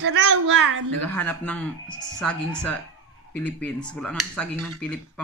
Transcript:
Naghahanap ng saging sa Philippines. Wala nga saging ng Philippines.